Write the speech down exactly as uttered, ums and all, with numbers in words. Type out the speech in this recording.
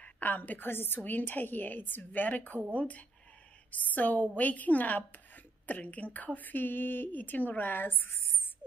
Um, because it's winter here, it's very cold. So waking up, drinking coffee, eating rusks.